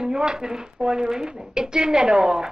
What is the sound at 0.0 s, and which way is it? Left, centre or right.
A woman's voice, right.